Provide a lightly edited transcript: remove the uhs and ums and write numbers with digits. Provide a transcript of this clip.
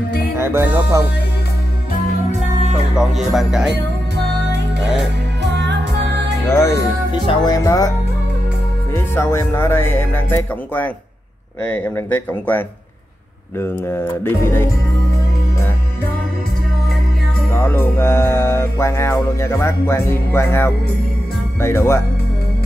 Hai bên ốp không, không còn gì bàn cãi. Đấy. Rồi phía sau em đó, phía sau em nó đây, em đang test cổng quang. Đây em đang test cổng quang đường DVD. Đó. Có luôn quang out luôn nha các bác, quang in quang out đầy đủ ạ.